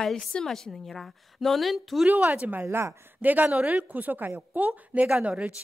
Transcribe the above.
말씀하시느니라. 너는 두려워하지 말라. 내가 너를 구속하였고 내가 너를